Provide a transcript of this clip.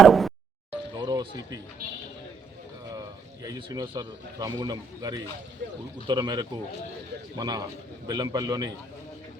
గౌరవ CP IG Srinivas sir Ramagundam గారి ఉత్తర్వు మేరకు మన బెల్లంపల్లిలోని